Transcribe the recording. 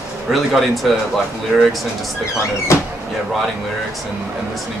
Really got into like lyrics and just the kind of, yeah, writing lyrics and listening.